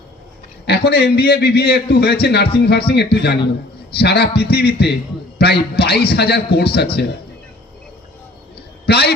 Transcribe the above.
এখন MBA BBA একটু হয়েছে, নার্সিং ফার্সিং একটু জানিও। সারা পৃথিবীতে প্রায় 22,000 কোর্স আছে, প্রায়।